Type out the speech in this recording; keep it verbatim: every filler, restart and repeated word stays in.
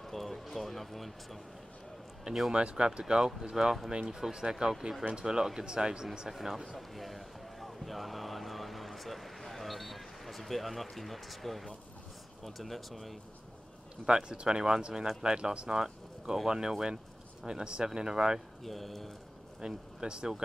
Got, got another win. So. And you almost grabbed a goal as well. I mean, you forced their goalkeeper into a lot of good saves in the second half. Yeah, yeah, I know, I know, I know. I was, um, I was a bit unlucky not to score, but on to the next one, really. And back to twenty-ones. I mean, they played last night, got a Yeah. one nil win. I think they're seven in a row. Yeah, yeah. I mean, they're still